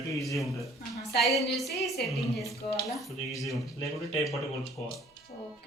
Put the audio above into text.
Easy ఉంటుంది. సైజుని చూసి సెట్టింగ్ చేసుకోవాలా? కొంచెం ఈజీ ఉంటుంది, లేకుంటే టేప్ పట్టి కొలుచుకోవాలి. ఓకే.